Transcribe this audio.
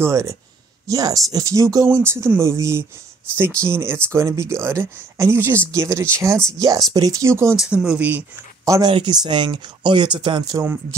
Good? Yes, if you go into the movie thinking it's going to be good and you just give it a chance, yes. But if you go into the movie automatically saying, oh yeah, it's a fan film,